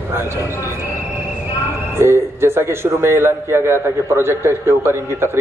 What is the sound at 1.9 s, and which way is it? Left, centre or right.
A man's voice, right.